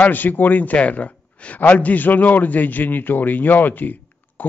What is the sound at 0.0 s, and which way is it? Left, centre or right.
A man's voice, left.